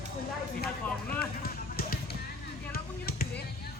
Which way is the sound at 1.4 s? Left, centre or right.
Left.